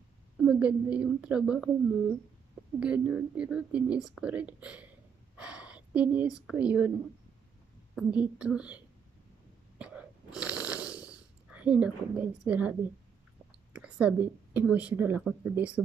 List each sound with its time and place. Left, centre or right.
0.4 s speech: centre
5.3 s a sound: centre
7.9 s speech: centre
10.3 s snoring: centre
13.7 s speech: centre